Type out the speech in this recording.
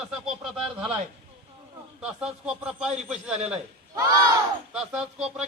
जसा कोपरा तयार झाला आहे तसाच कोपरा पायरी पशी झालेला आहे, तसाच कोपरा.